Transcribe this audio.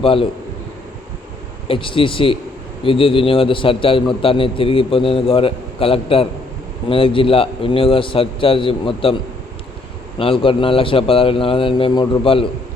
రూపాయలు. హెచ్టిసి విద్యుత్ వినియోగ సర్చార్జ్ మొత్తాన్ని తిరిగి పొందేందుకు కలెక్టర్ మెదక్ జిల్లా వినియోగ సర్చార్జ్ మొత్తం 4,04,16,483 రూపాయలు.